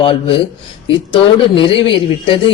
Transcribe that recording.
வாழ்வு இத்தோடு நிறைவேறிவிட்டது.